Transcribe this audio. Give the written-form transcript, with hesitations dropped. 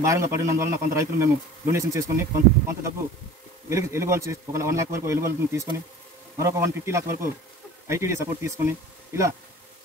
భారంగా పడినందువలన కొంత రైతులు మేము డొనేషన్ చేసుకుని కొంత డబ్బు ఎలుగుబలు ఒక 1 లాక్ వరకు ఎలుగుబలు తీసుకొని మరొక 150 లాక్ వరకు ఐటీడీఏ సపోర్ట్ తీసుకుని ఇలా.